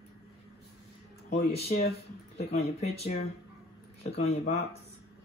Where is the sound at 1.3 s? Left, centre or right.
Left.